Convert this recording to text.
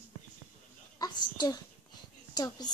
After.